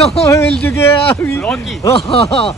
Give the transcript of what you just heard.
मिल चुके हैं अभी।